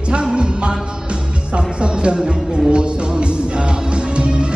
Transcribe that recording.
親密，心心相印互信任。